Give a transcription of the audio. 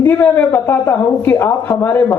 हिंदी में मैं बताता हूं कि आप हमारे।